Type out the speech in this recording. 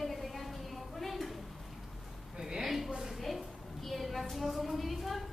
Que tenga el mínimo exponente. Muy bien. Y pues y el máximo común divisor.